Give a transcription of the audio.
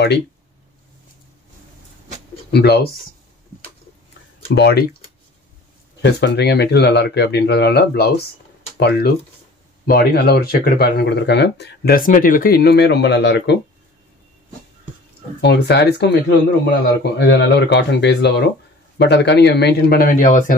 பாடி, blouse, பாடி face பண்ணுறீங்க. Material நல்லா இருக்கு அப்படின்றதுனால பிளவுஸ், பல்லு, பாடி நல்ல ஒரு செக்குடு பேட்டர்ன் கொடுத்துருக்காங்க. ட்ரெஸ் மெட்டீரியலுக்கு இன்னுமே ரொம்ப நல்லா இருக்கும். உங்களுக்கு சாரீஸ்க்கும் மெட்டீரியல் வந்து ரொம்ப நல்லா இருக்கும். இது நல்ல ஒரு காட்டன் பேஸில் வரும். பட் அதுக்காக நீங்கள் மெயின்டைன் பண்ண வேண்டிய அவசியம்.